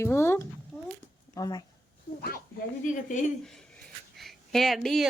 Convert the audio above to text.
એવું ઓમાય હેડી.